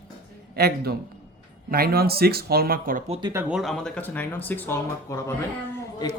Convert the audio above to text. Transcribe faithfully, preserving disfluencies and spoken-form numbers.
একদম nine one six hallmark করা। প্রতিটা গোল্ড আমাদের কাছে nine one six hallmark করা পাবেন। এই।